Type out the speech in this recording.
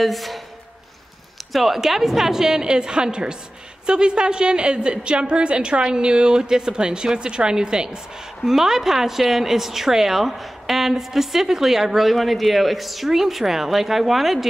So Gabby's passion is hunters. Sophie's passion is jumpers and trying new disciplines. She wants to try new things. My passion is trail, and specifically I really want to do extreme trail. Like I want to